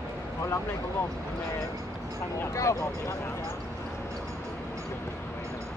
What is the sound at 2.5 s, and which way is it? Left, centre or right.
Speech, left.